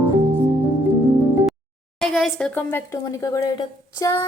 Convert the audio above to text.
Hi guys, welcome back to Monika Gowda YouTube channel.